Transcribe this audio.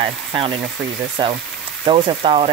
I found in the freezer. So those have thawed.